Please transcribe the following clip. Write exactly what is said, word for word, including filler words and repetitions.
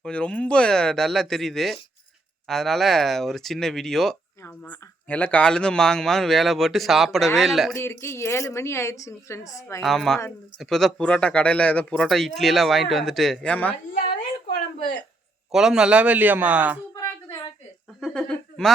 கொஞ்சம் ரொம்ப டல்லாக தெரியுது. அதனால் ஒரு சின்ன வீடியோ. ஆமா. எல்லாம் காலையிலேருந்து மாங்கு மாங்குன்னு வேலை போட்டு சாப்பிடவே இல்லை. முடி இருக்கு, ஏழு மணி ஆயிடுச்சுங்க ஃப்ரெண்ட்ஸ். ஆமா. இப்போதான் புரோட்டா கடையில் ஏதோ புரோட்டா இட்லி எல்லாம் வாங்கிட்டு வந்துட்டு. ஏம்மா குழம்பு குழம்பு நல்லாவே இல்லையாம்மா? சூப்பரா இருக்குது எனக்கு. அம்மா.